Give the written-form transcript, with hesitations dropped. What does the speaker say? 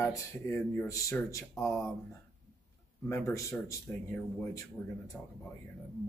In your search, member search thing here, which we're going to talk about here in a